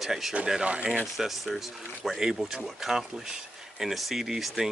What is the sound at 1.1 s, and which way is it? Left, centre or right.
Speech, centre.